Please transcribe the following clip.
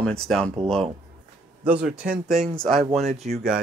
Comments down below. Those are 10 things I wanted you guys